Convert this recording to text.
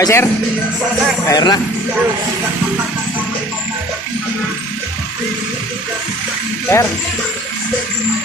Ay, sir. Sir na. Sir.